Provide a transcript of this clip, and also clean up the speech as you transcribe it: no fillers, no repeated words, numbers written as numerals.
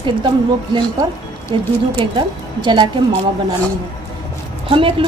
एकदम low flame पर ये दूधों के एकदम जला के मावा बना ली है। हम एक।